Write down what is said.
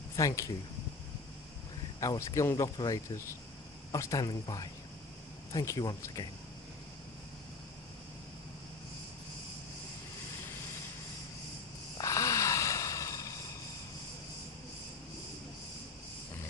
Thank you. Our skilled operators are standing by. Thank you once again.